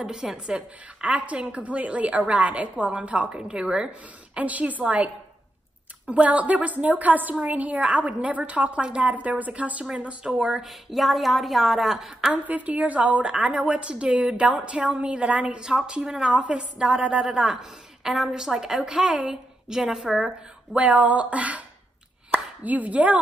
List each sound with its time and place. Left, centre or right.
0.0 s a woman's voice: centre
1.0 s a woman's voice: right
4.4 s a woman's voice: right
10.6 s a woman's voice: centre
12.4 s a woman's voice: right
15.7 s a woman's voice: centre
20.7 s a woman's voice: right
22.3 s plop: right